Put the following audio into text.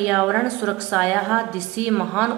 पर्यावरणसुरक्षायाः दिशि महान्।